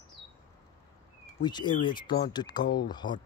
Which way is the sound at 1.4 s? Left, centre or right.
Centre.